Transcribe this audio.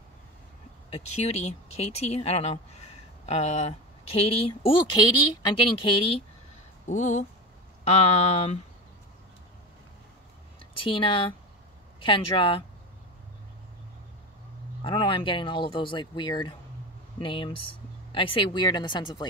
A cutie. Katie? I don't know. Katie. Ooh, Katie. I'm getting Katie. Ooh. Tina. Kendra. I don't know why I'm getting all of those like weird names. I say weird in the sense of like